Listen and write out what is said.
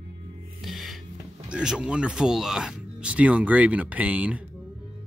There's a wonderful steel engraving of pain.